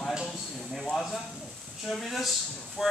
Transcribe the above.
Idols in Newaza showed me this, where